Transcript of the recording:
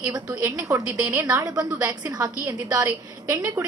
ಇವತ್ತು ಎಣ್ಣೆ ಹೊಡೆದಿದ್ದೇನೆ, ನಾಳೆ ಬಂದು ವ್ಯಾಕ್ಸಿನ್ ಹಾಕಿ ಎಂದಿದ್ದಾರೆ. ಎಣ್ಣೆ.